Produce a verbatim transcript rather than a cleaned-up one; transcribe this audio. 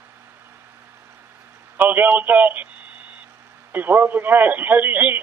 Go again with that. He's rumbling heavy heat.